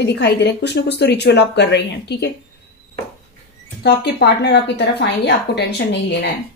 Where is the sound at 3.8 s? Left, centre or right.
Left.